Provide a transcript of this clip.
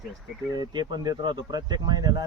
तर ते ते पण देत राहतो प्रत्येक महिन्याला.